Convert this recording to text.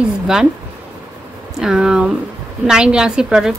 1 9 grams के product.